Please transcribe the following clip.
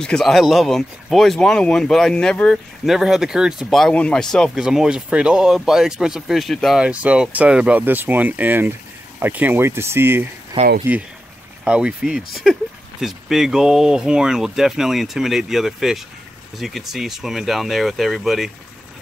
Because I love them. I've always wanted one, but I never had the courage to buy one myself because I'm always afraid, oh, I buy expensive fish, it dies. So excited about this one, and I can't wait to see how he feeds. His big old horn will definitely intimidate the other fish, as you can see swimming down there with everybody.